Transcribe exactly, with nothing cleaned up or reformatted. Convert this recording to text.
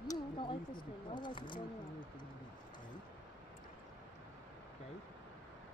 You don't like this tree. Why do I keep going around? Okay. Okay.